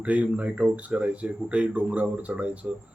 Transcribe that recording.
कुठेही night outs करायचे, कुठेही डोंगरावर चढायचं.